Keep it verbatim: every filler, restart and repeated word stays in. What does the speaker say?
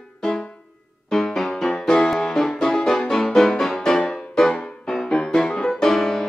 (no speech)